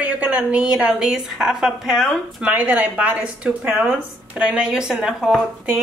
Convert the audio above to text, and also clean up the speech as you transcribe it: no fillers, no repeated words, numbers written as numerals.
You're gonna need at least half a pound. Mine that I bought is 2 pounds, but I'm not using the whole thing.